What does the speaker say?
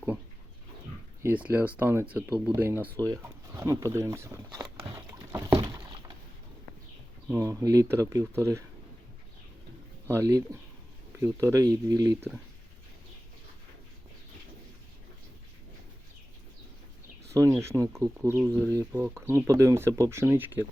Якщо останеться, то буде і на соях. Ну, подивимося. О, літра півтори. А, 1,5 і 2 літри. Соняшник, кукуруза, ріпак. Ну, подивимося по пшеничці, як.